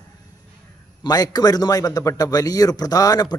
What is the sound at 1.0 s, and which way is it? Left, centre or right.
Speech, left.